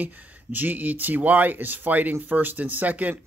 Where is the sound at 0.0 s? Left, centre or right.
Right.